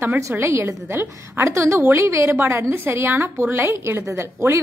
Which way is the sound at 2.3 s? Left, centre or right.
Right.